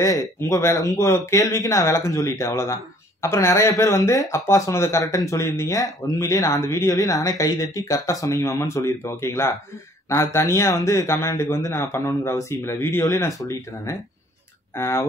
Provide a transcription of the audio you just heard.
உங்க கேள்விக்கு நான் விளக்கம் சொல்லிட்டேன், அவ்வளவுதான். அப்புறம் நிறைய பேர் வந்து அப்பா சொன்னது கரெக்டுன்னு சொல்லியிருந்தீங்க. உண்மையிலேயே நான் அந்த வீடியோலயே நானே கைதட்டி கரெக்டாக சொன்னீங்க மாமான்னு சொல்லியிருப்பேன். ஓகேங்களா? நான் தனியாக வந்து கமாண்டுக்கு வந்து நான் பண்ணணுங்கிற அவசியம் இல்லை, வீடியோலேயே நான் சொல்லிட்டேன் நான்.